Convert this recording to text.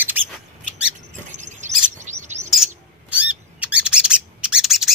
(no speech)